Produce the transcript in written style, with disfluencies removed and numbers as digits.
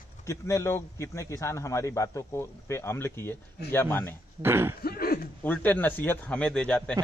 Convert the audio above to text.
कितने लोग, कितने किसान हमारी बातों को पे अमल किए या माने, उल्टे नसीहत हमें दे जाते हैं।